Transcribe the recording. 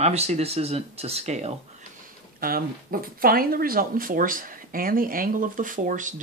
Obviously this isn't to scale, but find the resultant force and the angle of the force.